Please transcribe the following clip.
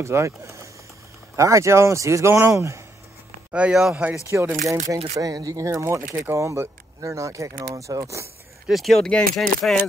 Looks like. All right, y'all, let's see what's going on. Hey, y'all, I just killed them GameChanger fans. You can hear them wanting to kick on, but they're not kicking on. So just killed the GameChanger fans.